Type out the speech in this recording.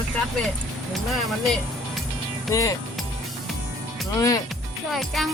ชัดๆนี่ดูหน้ามันนี่ นี่ นี่ สวยจัง